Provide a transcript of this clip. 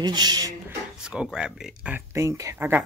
Let's go grab it. I think I got